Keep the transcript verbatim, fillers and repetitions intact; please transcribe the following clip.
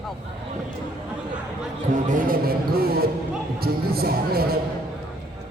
คู่นี้ก็เหมือนคู่ ชิงที่สองเลยครับ